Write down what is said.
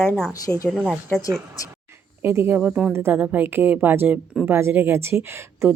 না, সেই জন্য নাইটিটা। এদিকে আবার তোমাদের দাদাভাইকে বাজারে গেছে তো।